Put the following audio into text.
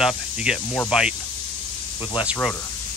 Up, you get more bite with less rotor.